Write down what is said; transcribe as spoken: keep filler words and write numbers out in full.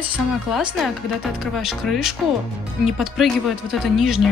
Самое классное, когда ты открываешь крышку, не подпрыгивает вот эта нижняя.